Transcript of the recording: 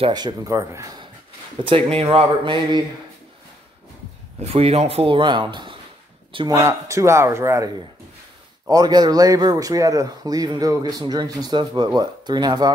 Stripping carpet. It'll take me and Robert maybe, if we don't fool around, 2 hours, we're out of here. Altogether labor, which we had to leave and go get some drinks and stuff, but what, 3.5 hours?